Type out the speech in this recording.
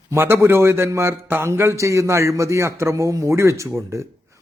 മതപുരോഹിതന്മാർ താങ്കൾ ചെയ്യുന്ന അഴിമതിയും അക്രമവും മൂടിവെച്ചുകൊണ്ട്